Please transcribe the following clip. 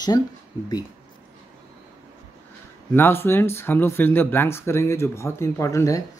Option B. Now students हम लोग fill in the blanks करेंगे जो बहुत ही इंपॉर्टेंट है।